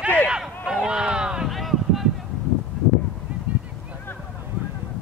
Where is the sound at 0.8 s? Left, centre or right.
Centre.